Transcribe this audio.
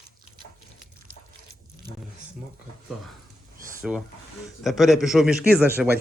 Смакота. Все. Тепер я пішов мішки зашивати.